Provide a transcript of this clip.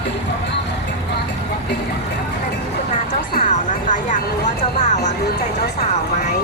เป็นคุณน้าเจ้าสาวนะคะ อยากรู้ว่าเจ้าบ่าวอ่ะรู้ใจเจ้าสาวไหม